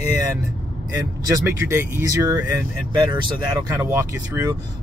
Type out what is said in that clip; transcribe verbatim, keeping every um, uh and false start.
and, and just make your day easier and, and better. So that'll kind of walk you through.